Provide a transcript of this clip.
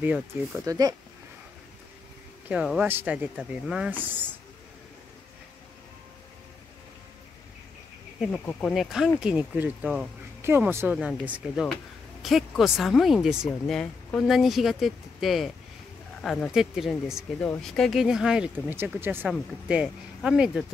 べようということで、今日は下で食べます。でもここね、乾季に来ると、今日もそうなんですけど、結構寒いんですよね。こんなに日が照ってて、照ってるんですけど、日陰に入るとめちゃくちゃ寒くて、雨だと。